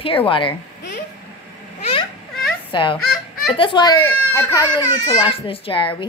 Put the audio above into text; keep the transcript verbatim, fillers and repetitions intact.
Pure water. So, but this water, I probably need to wash this jar. We